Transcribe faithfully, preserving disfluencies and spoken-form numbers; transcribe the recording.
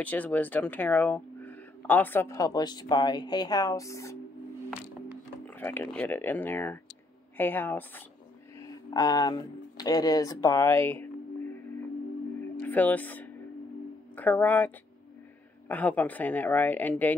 Witch's Wisdom Tarot, also published by Hay House. If I can get it in there. Hay House. Um, it is by Phyllis Curott. I hope I'm saying that right. And Daniel.